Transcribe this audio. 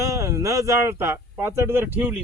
न जाळता पाचट जर ठेवली.